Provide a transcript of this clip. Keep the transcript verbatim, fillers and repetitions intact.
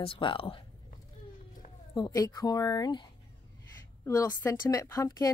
As well. Little acorn, little sentiment pumpkin.